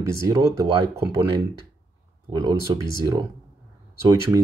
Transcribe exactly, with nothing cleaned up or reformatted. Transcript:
Be zero, the y component will also be zero. So which means